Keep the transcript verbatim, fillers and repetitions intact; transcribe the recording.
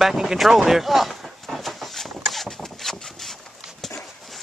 Back in control here. Oh.